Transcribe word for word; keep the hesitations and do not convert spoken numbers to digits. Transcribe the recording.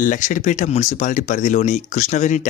Luxettipet municipality పరిధిలోని కృష్ణవేణి.